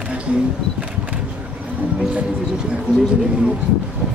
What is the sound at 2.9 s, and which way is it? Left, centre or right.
Speech, centre.